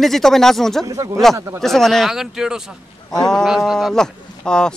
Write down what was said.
चाहिँ तपाईँ नाच्नुहुन्छ? ल त्यसो भने आँगन टेढो छ। ल।